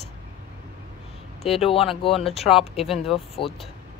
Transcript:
They don't want to go in the trap even the food.